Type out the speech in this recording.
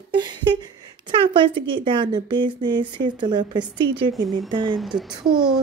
Time for us to get down to business. Here's the little procedure, getting it done, the tools.